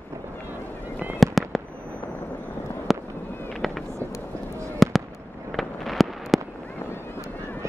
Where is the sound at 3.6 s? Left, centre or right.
Centre.